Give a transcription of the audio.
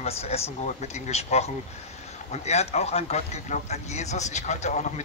Was zu essen geholt, mit ihm gesprochen. Und er hat auch an Gott geglaubt, an Jesus. Ich konnte auch noch mit